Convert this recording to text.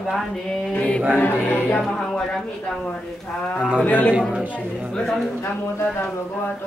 Bhante. Bhante. Yamahaṃ vadāmi taṃ vadetha. Āma bhante. Namo tassa bhagavato.